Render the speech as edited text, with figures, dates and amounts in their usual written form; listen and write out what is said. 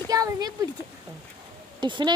Tiffin.